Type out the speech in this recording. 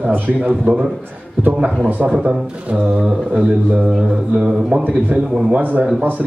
20,000 دولار بتمنح مناصفة لمنتج الفيلم والموزع المصري.